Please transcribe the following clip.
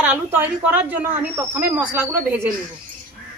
আলু তৈরি করার জন্য আমি প্রথমে মশলাগুলো ভেজে নেব।